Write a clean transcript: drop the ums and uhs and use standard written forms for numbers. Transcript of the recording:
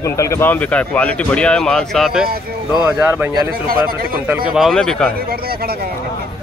Quintal के भाव में बिका है। क्वालिटी बढ़िया है, माल साफ है। 2042 रुपये प्रति कुंटल के भाव में बिका है।